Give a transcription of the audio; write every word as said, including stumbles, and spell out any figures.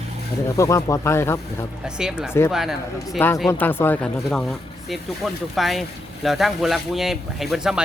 อันนี้ก็เพื่อความปลอดภัยครับนะครับ ก็ safe ล่ะ safe คือว่านั่นล่ะต้อง safe ต่างคนต่างซอยกันนะพี่น้องเนาะ safe ทุกคนทุกฝ่ายแล้วทางผู้หลักผู้ใหญ่ให้เพิ่นสำบาย